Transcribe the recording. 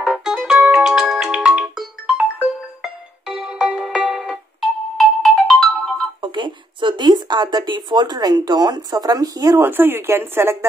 Okay, so these are the default ringtone. So from here also you can select the